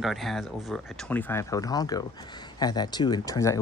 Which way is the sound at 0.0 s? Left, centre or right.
Centre.